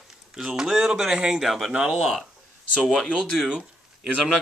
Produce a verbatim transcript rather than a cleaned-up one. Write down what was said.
There's a little bit of hang down, but not a lot. So what you'll do is I'm not